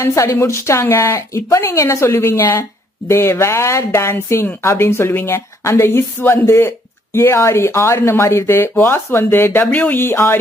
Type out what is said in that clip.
Dance ஆடி முடிச்சிட்டாங்க. இப்ப நீங்க என்ன சொல்லுவீங்க? தே வேர் டான்சிங் அப்படின்னு சொல்லுவீங்க. அந்த இஸ் வந்து ARE ஆர்னு மாறிடுது. வாஸ் வந்து WERE.